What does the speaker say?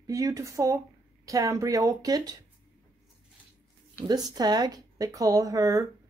Beautiful Cambria orchid. This tag, they call her